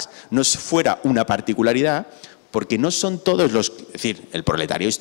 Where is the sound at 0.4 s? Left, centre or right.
Centre.